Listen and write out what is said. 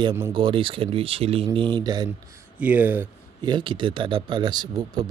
Yang menggoreskan duit syiling ni dan ya, kita tak dapatlah sebut.